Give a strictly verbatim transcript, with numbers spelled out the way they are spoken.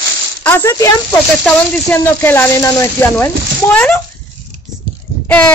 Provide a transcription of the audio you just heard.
Hace tiempo que estaban diciendo que la nena no es de Anuel. Bueno, eh,